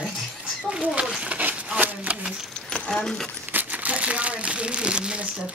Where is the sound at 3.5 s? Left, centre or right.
Right.